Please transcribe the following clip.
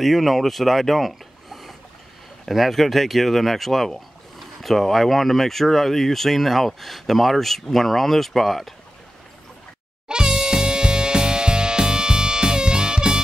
You notice that I don't. And that's going to take you to the next level. So I wanted to make sure that you've seen how the modders went around this spot.